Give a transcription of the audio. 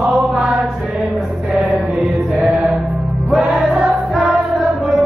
All my dreams can be there. When the skies are blue.